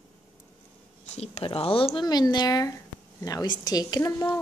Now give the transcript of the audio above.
He put all of them in there. Now he's taking them all.